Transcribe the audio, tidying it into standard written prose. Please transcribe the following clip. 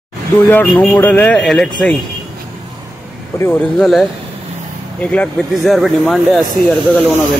2009 model है, LXI, पूरी original है। 1,35,000 रुपये डिमांड है, 80,000 रुपये का लोन।